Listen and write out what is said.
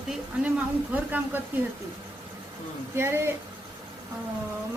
અને હું ઘરકામ કરતી હતી ત્યારે.